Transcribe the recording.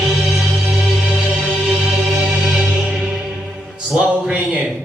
Слава Україні!